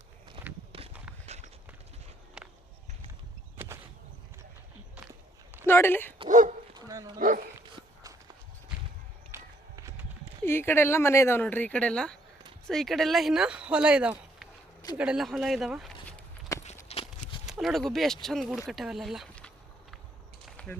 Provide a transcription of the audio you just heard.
ನೋಡಿಲಿ, ಈ ಕಡೆ ಎಲ್ಲ ಮನೆ ಇದಾವೆ ನೋಡ್ರಿ ಈ ಕಡೆ ಎಲ್ಲ. ಸೊ ಈ ಕಡೆ ಎಲ್ಲ ಇನ್ನ ಹೊಲ ಇದಾವೆ, ಈ ಕಡೆ ಎಲ್ಲ ಹೊಲ ಇದಾವ. ನೋಡಿ, ಗುಬ್ಬಿ ಎಷ್ಟು ಚಂದ ಗೂಡು ಕಟ್ಟವಲ್ಲೆಲ್ಲ.